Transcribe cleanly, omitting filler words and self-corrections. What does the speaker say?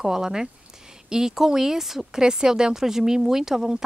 Escola, né? E com isso cresceu dentro de mim muito a vontade.